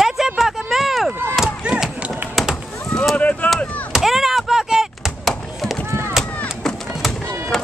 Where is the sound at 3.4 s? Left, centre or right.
Left.